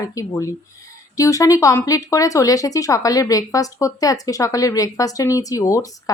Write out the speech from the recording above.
আর কি বলি। টিউশনি কমপ্লিট করে চলে এসেছি সকালের ব্রেকফাস্ট করতে। আজকে সকালের ব্রেকফাস্টে নিয়েছি ওটস।